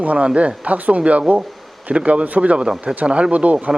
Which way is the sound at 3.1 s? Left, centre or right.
Right.